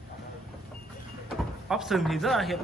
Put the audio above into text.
Option thì rất là hiện.